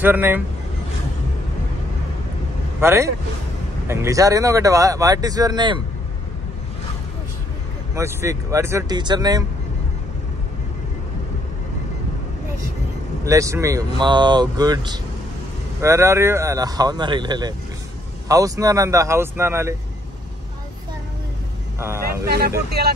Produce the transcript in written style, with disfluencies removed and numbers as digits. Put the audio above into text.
Your name? പറയ്, English അറിയാൻ നോക്കട്ടെ. What is your name? Mushfiq. What is your teacher name? Lakshmi. Good. Where are you? അല്ല, house അറിയില്ല അല്ലേ? House എന്ന് പറഞ്ഞാ എന്താ? ഹൗസ് എന്ന് പറഞ്ഞാല് ആ വീട്.